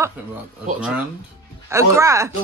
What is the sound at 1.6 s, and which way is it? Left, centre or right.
Speech, centre.